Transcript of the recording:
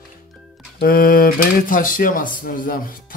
Beni taşıyamazsın Özlem.